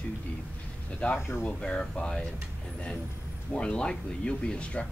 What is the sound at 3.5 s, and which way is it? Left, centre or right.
Speech, centre.